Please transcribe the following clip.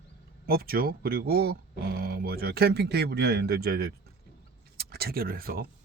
없죠. 그리고 뭐죠, 캠핑 테이블이나 이런 데 이제 체결을 해서.